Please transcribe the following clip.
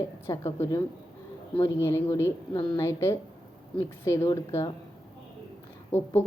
ചക്കക്കുരും മുരിങ്ങയിലയും കൂടി നന്നായിട്ട് മിക്സ് ചെയ്ത് കൊടുക്കുക. ഉപ്പ്.